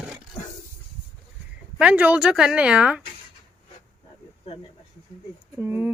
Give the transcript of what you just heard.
Bence olacak anne ya. Tabii yok, kızarmaya başlasın değil.